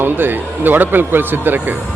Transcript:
வந்து இந்த வடபழனி கோயில் சித்தருக்கு.